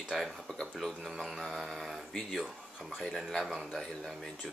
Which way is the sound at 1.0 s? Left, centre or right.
Centre.